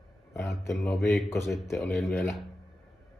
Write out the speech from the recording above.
Ajattelin viikko sitten olin vielä.